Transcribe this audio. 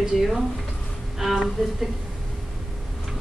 Do. The